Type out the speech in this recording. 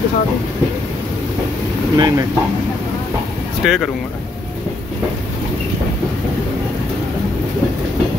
के साथ ही? नहीं नहीं, स्टे करूँगा।